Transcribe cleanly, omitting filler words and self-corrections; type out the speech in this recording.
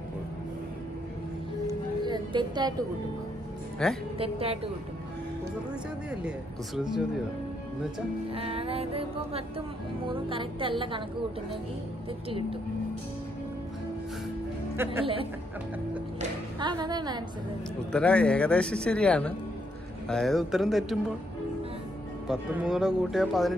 തെറ്റായിട്ട് കൂട്ടുമ്പോ. ഏ? തെറ്റായിട്ട് കൂട്ടുമ്പോ. കുസൃതി ചോദ്യമല്ലേ? കുസൃതി ചോദ്യമോ എന്ന് വെച്ചാ? അതായത് ഇപ്പൊ 10ഉം 3ഉം കറക്റ്റ് അല്ല കണക്ക് കൂട്ടുന്നെങ്കിൽ തെറ്റ് കിട്ടും അല്ലേ? ആണ്, അതാണ് ആൻസർ. ഉത്തരം ഏകദേശം ശരിയാണ്. അതായത് ഉത്തരം തെറ്റുമ്പോൾ 10 3 കൂട്ടിയാൽ 18.